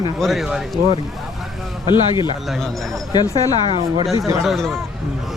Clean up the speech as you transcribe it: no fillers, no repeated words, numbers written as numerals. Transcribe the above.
ಓರ್ಗಿ. ಅಲ್ಲ ಆಗಿಲ್ಲ. ಕೆಲಸ ಎಲ್ಲ ಹೊಡೆದಿದ್ದೀರಾ?